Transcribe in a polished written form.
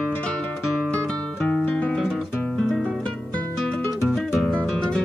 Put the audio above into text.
(no speech)